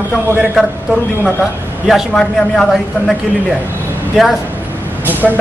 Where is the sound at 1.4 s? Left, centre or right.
Centre.